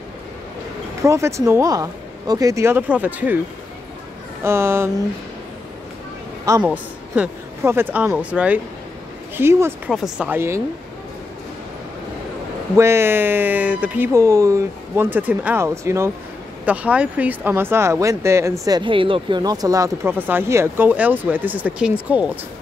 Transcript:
Prophet Noah, okay, the other prophet who? Amos, Prophet Amos, right? He was prophesying where the people wanted him out. The high priest Amaziah went there and said, hey, look, you're not allowed to prophesy here. Go elsewhere. This is the king's court.